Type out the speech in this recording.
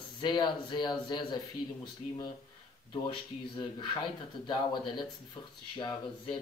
Sehr, sehr, sehr, sehr viele Muslime durch diese gescheiterte Dauer der letzten 40 Jahre sehr